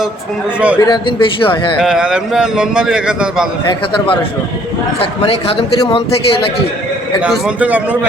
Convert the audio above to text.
1500। বিরিয়ানির দিন বেশি হয়, হ্যাঁ। হ্যাঁ, আর এমনি নর্মালি 1000 1200। 1000 1200। মানে খাদমকারী মন থেকে নাকি একটু? মন থেকে আপনার।